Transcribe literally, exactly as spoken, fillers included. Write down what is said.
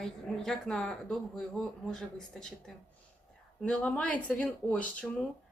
Як надовго його може вистачити. Не ламається він ось чому.